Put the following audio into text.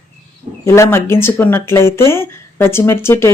ఇలా మగ్గించుకున్నట్లయితే పచ్చిమిర్చి.